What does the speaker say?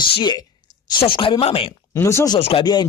Share, subscribe ma me. Nso subscribe.